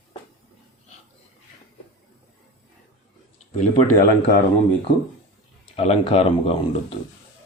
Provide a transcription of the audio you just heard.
వెలుపటి అలంకారము మీకు అలంకారముగా ఉండొద్దు.